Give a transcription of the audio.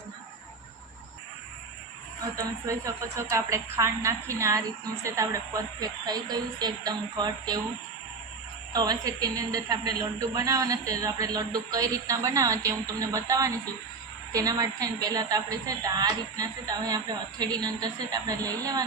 હવે તમે જોઈ શકો છો કે આપણે ખાંડ નાખીને આ રીતનું છે તો આપણે પરફેક્ટ થઈ ગયું છે, એકદમ ઘટ એવું. તો હવે છે તેની અંદરથી આપણે લડ્ડુ બનાવવાના છે. તો આપણે લડ્ડુ કઈ રીતના બનાવવા તે હું તમને બતાવવાની છું. તેના માટે થઈને પહેલાં તો આપણે છે તો આ રીતના છે તો હવે આપણે હથેળીની અંદર છે તો આપણે લઈ લેવાના.